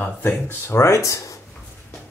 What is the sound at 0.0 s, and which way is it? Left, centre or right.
Speech, left.